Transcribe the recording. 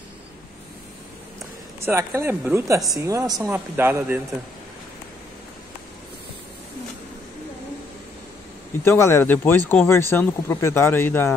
Será que ela é bruta assim ou ela só lapidada dentro? Então, galera, depois conversando com o proprietário aí da